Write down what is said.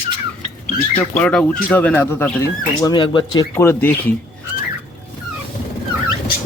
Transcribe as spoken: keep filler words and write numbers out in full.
Disturb করাটা উচিত হবে না এত তাড়াতাড়ি, তবু আমি একবার চেক করে দেখি।